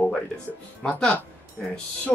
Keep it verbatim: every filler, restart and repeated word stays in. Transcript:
方がいいです。また、えー、将